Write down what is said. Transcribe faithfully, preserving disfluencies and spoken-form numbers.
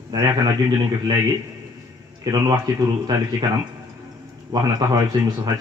Daa yaakaar naa junj nañ ko fi léegi, ki doon wax ci turu Taalif ci kanam wax na taxawaayu sëñ Moustapha.